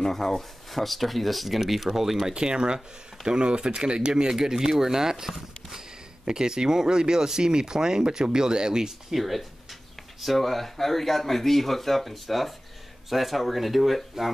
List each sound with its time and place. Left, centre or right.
0.0 s speech: centre
2.3 s speech: right
4.3 s speech: centre
9.1 s speech: centre